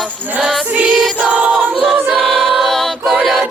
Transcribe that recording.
Над світом луна.